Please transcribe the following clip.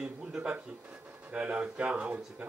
boules de papier. Là, elle a un K, un O, etc.